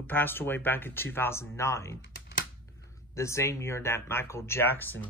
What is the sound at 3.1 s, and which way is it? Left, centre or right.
Speech, centre.